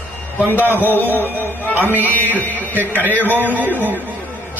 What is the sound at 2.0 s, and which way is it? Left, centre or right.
Speech, left.